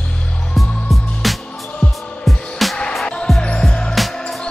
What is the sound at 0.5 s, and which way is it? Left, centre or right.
Music, centre.